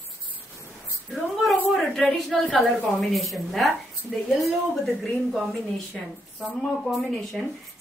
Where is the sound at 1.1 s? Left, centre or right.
Centre.